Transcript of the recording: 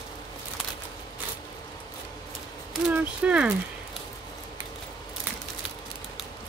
I'm not sure.